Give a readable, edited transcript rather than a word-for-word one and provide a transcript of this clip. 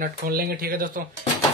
नट खोल लेंगे, ठीक है दोस्तों।